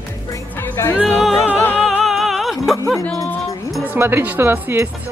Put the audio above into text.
Смотрите, что у нас есть.